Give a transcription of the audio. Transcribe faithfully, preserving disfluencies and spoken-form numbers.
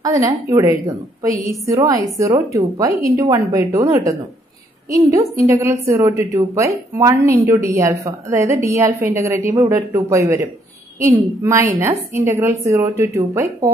അതിന് ഇവിടെ എഴുതുന്നു. അപ്പോൾ E zero I zero two pi into one by two എന്ന് കിട്ടുന്നു. Into integral zero to two pi one into d alpha, അതായത് D alpha integrate ചെയ്യുമ്പോൾ ഇവിടെ ഒരു to pi വരും. In minus integral zero to two pi.